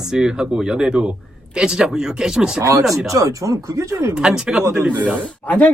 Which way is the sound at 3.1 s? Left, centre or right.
Right.